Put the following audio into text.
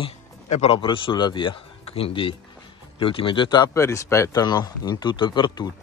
È proprio sulla via, quindi le ultime due tappe rispettano in tutto e per tutto.